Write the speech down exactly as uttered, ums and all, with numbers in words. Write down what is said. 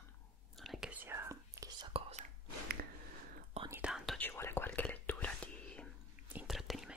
Non è che sia chissà cosa. Ogni tanto ci vuole qualche lettura di intrattenimento.